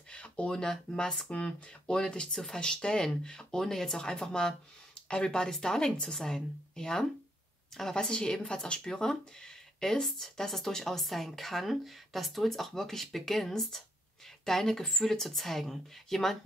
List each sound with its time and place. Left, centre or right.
0.1 s speech: left; by 16.3 s centre